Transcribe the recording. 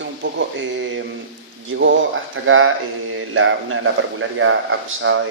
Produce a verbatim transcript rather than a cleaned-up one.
Un poco, eh, llegó hasta acá eh, la, una de la parvularia acusada.